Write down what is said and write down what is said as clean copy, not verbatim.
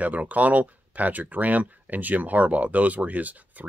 Kevin O'Connell, Patrick Graham, and Jim Harbaugh. Those were his 3